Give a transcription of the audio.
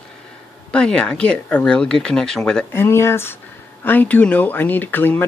But yeah, I get a really good connection with it. And yes, I do know I need to clean my